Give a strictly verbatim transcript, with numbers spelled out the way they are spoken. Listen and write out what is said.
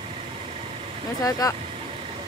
Mas Kak.